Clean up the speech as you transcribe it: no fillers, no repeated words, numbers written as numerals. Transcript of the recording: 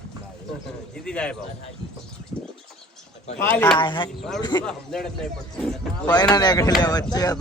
જીતી જાય બાબુ. ખાલી. હાય હાય. મારું સમજણ જ નહીં પડતી. કોઈ ના નીકળે લે વચ્ચે.